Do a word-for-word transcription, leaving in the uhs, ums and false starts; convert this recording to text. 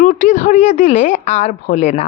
রুটি ধরিয়ে দিলে আর ভোলে না।